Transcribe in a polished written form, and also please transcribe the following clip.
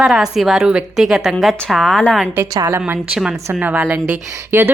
రాశి వారు వ్యక్తిగతంగా చాలా అంటే చాలా మంచి మనసున్న వాళ్ళండి.